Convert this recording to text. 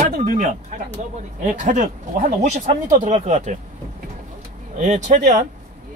가득 넣으면. 가득 넣어버릴게요. 예, 가득. 한 53리터 들어갈 것 같아요. 예, 최대한.